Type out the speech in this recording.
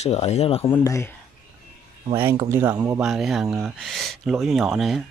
Sửa thì rất là không vấn đề. Mấy anh cũng thi thoảng mua ba cái hàng lỗi nhỏ nhỏ này.